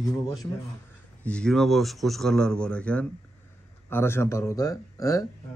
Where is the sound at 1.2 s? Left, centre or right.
Centre.